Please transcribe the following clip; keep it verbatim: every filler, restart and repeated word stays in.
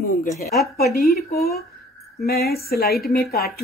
मूंग है। अब पनीर को मैं स्लाइड में काट।